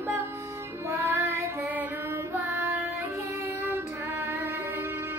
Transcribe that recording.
Why then, oh why can't I?